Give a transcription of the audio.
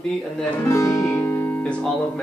B, and then E is all of